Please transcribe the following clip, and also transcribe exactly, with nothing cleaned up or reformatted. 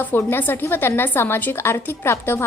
फोडण्यासाठी व त्यांना सामाजिक आर्थिक प्राप्त.